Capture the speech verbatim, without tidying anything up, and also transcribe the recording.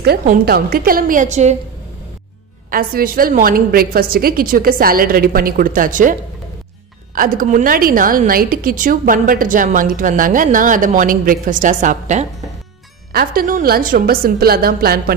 Home டவுனுக்கு கிளம்பியாச்சு. As usual morning பிரேக்ஃபாஸ்ட்டுக்கு கிச்சுக்கு salad ready பண்ணி கொடுத்தாச்சு. அதுக்கு முன்னாடி நாள் நைட்டு கிச்சு bun butter jam வாங்கிட்டு வந்தாங்க. நான் அதை மார்னிங் பிரேக்ஃபாஸ்ட்டாக சாப்பிட்டேன். ஆஃப்டர்நூன் லஞ்ச் ரொம்ப சிம்பிளாக தான் பிளான் பண்ணி.